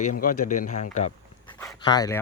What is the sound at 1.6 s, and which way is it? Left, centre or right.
Speech, centre.